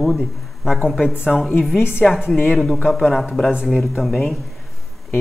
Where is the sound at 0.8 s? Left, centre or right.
Centre.